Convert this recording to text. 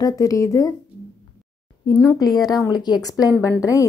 தெரியுது. இன்னும் கிளியராக உங்களுக்கு எக்ஸ்பிளைன் பண்ணுறேன்.